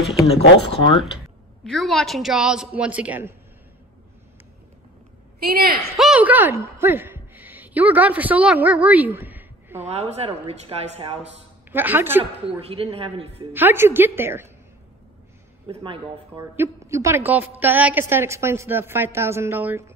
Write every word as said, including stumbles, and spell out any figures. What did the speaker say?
In the golf cart. You're watching Jaws once again. Peanut! Oh, God! Where? You were gone for so long. Where were you? Oh, I was at a rich guy's house. He was How'd you... kinda poor. He didn't have any food. How'd you get there? With my golf cart. You you bought a golf... I guess that explains the five thousand dollar.